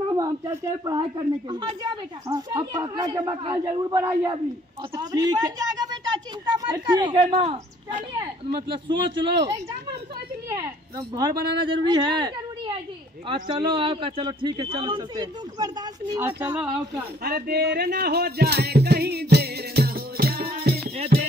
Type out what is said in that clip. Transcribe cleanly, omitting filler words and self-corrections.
हम चलते हैं पढ़ाई करने के लिए। हाँ जाओ बेटा। हाँ, अब पक्का के मकान जरूर बनाइए अभी। अच्छा ठीक है, बन जाएगा बेटा, चिंता मत करो। ठीक है माँ। चलिए। मतलब सोच लो। एकदम हम सोच लिए हैं। घर बनाना जरूरी है। जरूरी है जी। चलो आओ का, चलो ठीक है, चलो चलते हैं। दुख बर्दाश्त नहीं होता। चलो आओ का। अरे देर ना हो जाए कहीं, देर ना हो जाए।